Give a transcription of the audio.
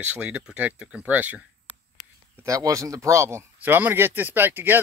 To protect the compressor. But that wasn't the problem. So I'm going to get this back together.